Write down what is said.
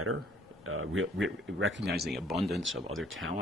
Recognizing the abundance of other talent.